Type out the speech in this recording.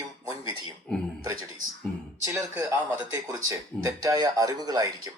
മുൻവിധിയും, പ്രെജുഡീസ്. ചിലർക്ക് ആ മതത്തെക്കുറിച്ച് തെറ്റായ അറിവുകളായിരിക്കും.